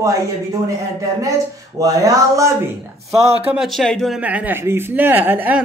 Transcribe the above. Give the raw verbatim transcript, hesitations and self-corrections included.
وهي بدون انترنت، ويلا بينا. فكما تشاهدون معنا أحبابي في الله، الآن.